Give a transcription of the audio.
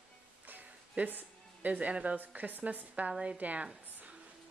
This is Annabelle's Christmas ballet dance.